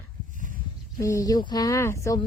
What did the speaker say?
มีอยู่ค่ะส้ม